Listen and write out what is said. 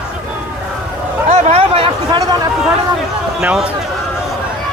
ভাই ভাই, একটু সাইডে যান, একটু সাইডে যান। নেওয়া হচ্ছে।